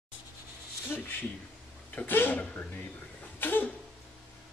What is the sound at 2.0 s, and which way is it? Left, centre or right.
Speech, left.